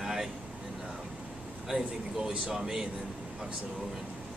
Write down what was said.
Eye, and I didn't think the goalie saw me, and then the puck slid over, and